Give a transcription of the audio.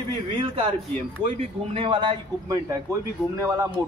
भी व्हील का आरपीएम, कोई भी घूमने वाला इक्विपमेंट है, कोई भी घूमने वाला मोटर।